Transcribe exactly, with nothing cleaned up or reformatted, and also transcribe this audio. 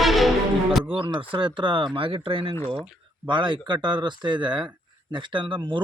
ಈ ಬರ್ಗೂರು ನರ್ಸರಿ ಹತ್ರ ಮಾಗಿ ಟ್ರೈನಿಂಗು ಭಾಳ ಇಕ್ಕಟ್ಟಾದ ರಸ್ತೆ ಇದೆ. ನೆಕ್ಸ್ಟ್ ಅಂದ್ರೆ ಮೂರು.